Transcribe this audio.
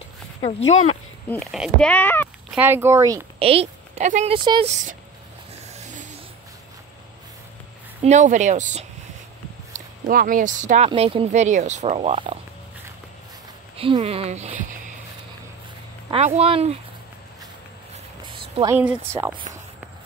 Or your mind. Dad. Category 8, I think this is. No videos. You want me to stop making videos for a while. That one explains itself.